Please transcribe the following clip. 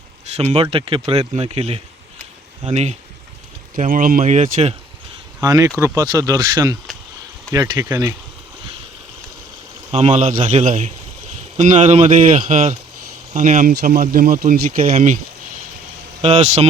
100% प्रयत्न केले आणि त्यामुळं मैयाचे अनेक रूपाचं दर्शन या ठिकाणी आम्हाला झालेलं आहे. नर्मदे हर. आणि आमच्या माध्यमातून जी काही आम्ही सम.